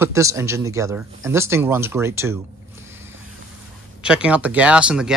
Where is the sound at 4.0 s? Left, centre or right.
Centre.